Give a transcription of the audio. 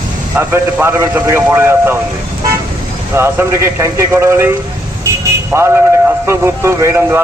అభ్యర్థి పార్లమెంట్ సభ్యుడిగా పోటీ చేస్తా ఉంది. అసెంబ్లీకి కంకి కొడవలి, పార్లమెంట్కి హస్తం గుర్తు వేయడం ద్వారా.